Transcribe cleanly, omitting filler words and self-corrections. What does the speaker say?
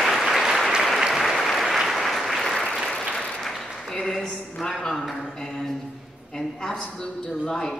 It is my honor and an absolute delight.